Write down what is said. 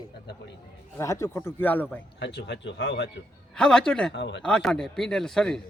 હવે સાચું ખોટું કયું? હાલો ભાઈ. સાચું સાચું, હાવ સાચું. હા, સાચું ને? હાવ સાચું. હા, પિંડ એટલે શરીર.